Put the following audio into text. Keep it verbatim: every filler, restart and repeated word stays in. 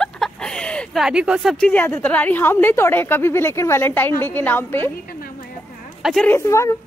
रानी को सब चीज याद रहता है। रानी हम नहीं तोड़े कभी भी, लेकिन वैलेंटाइन डे के नाम पे। का नाम आया था। अच्छा रेशमा।